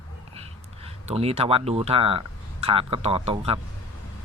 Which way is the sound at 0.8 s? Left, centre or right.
Centre.